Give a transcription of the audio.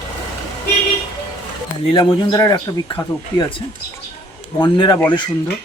লীলা মজুমদারের একটা বিখ্যাত উক্তি আছে, বন্যেরা বনে সুন্দর।